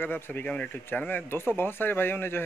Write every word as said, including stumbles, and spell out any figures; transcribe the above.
आप सभी का मेरे यूट्यूब चैनल में। दोस्तों बहुत सारे भाइयों ने जो है।